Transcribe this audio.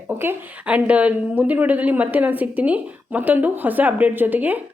Okay, and ಮುಂದಿನ ವಿಡಿಯೋದಲ್ಲಿ ಮತ್ತೆ ನಾನು ಸಿಗ್ತೀನಿ ಮತ್ತೊಂದು ಹೊಸ ಅಪ್ಡೇಟ್ ಜೊತೆಗೆ.